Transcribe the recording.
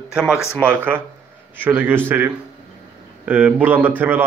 Temax marka. Şöyle göstereyim. Buradan da temel.